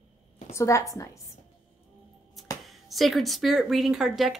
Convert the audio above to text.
So that's nice. Sacred Spirit reading card deck.